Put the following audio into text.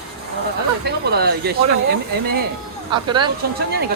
아니, 생각보다 이게 시간이 어려워? 애매해. 아, 그래? 또 천천히 하니까.